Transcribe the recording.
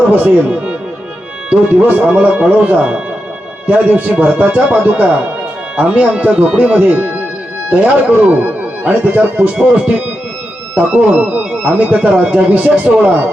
बसेल तो दिवस आम्हाला कळवजा. त्या दिवशी भरताच्या पादुका आम्ही आमच्या झोपडीमध्ये तयार करू आणि त्याच्यावर पुष्पवृष्टी टाकून आम्ही त्याचा राज्याभिषेक सोहळा.